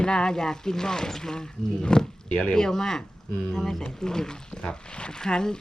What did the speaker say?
เวลาอยากกินก็ออกมา เสียเร็ว เปรี้ยวมาก ถ้าไม่ใส่ตู้เย็น ครับ คั้น